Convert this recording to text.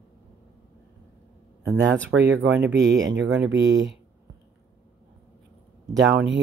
And that's where you're going to be, and you're going to be down here.